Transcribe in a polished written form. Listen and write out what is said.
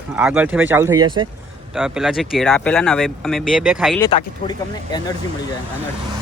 આગળથી હવે ચાલુ થઈ જશે. તો પેલા જે કેળા આપેલા ને, હવે અમે બે બે ખાઈ લઈએ તાકી થોડીક અમને એનર્જી મળી જાય, એનર્જી.